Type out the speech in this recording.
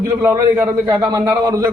गिलूप लावला नाही, कारण मी कायदा मानणारा माणूस आहे.